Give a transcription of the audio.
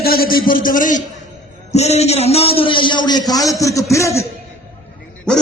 கழகத்தை பொறுத்தவரை பேரறிஞர் அண்ணாதுரை ஐயாவுடைய காலத்திற்கு பிறகு ஒரு